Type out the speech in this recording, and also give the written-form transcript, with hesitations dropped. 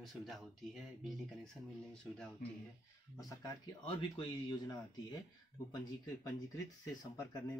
में सुविधा होती है, बिजली कनेक्शन मिलने में सुविधा होती है और सरकार की और भी कोई योजना आती है तो पंजीकृत से संपर्क करने।